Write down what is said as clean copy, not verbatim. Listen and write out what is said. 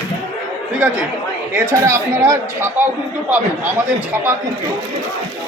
ঠিক আছে। এছাড়া আপনারা ছাপাও কিন্তু পাবেন, আমাদের ছাপা কিন্তু।